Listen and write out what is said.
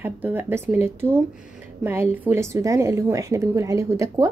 حبة بس من الثوم مع الفول السوداني اللي هو إحنا بنقول عليه دكوة.